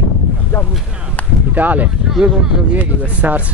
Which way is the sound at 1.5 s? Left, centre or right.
Right.